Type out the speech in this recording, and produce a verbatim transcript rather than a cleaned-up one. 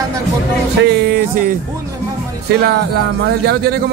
Sí, sí. Sí, la, la mamá del diablo tiene como...